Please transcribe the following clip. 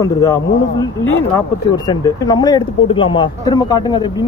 வந்துருதா? 3.41 send. நம்மளே எடுத்து போட்டுக்கலாமா? திரும்ப காட்டுங்க அது எப்படின்னு.